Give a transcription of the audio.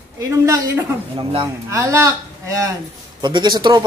Inom lang, inom. Inom lang. Alak. Ayan. Pabigay sa tropa.